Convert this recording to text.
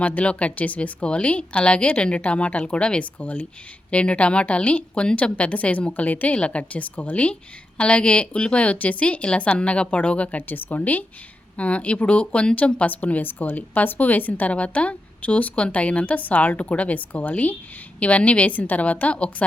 మధ్యలో కట్ చేసి వేసుకోవాలి. అలాగే 2 టమాటాలు కూడా వేసుకోవాలి. 2 టమాటాలని కొంచెం పెద్ద సైజు ముక్కలు అయితే ఇలా కట్ చేసుకోవాలి. అలాగే ఉల్లిపాయ వచ్చేసి ఇలా సన్నగా పొడవుగా కట్ చేసుకోండి. ఇప్పుడు కొంచెం పసుపును వేసుకోవాలి. పసుపు వేసిన తర్వాత చూసుకొని తగినంత సాల్ట్ కూడా వేసుకోవాలి. ఇవన్నీ వేసిన తర్వాత ఒకసారి.